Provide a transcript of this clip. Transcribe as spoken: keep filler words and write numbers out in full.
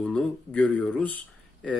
görüyoruz.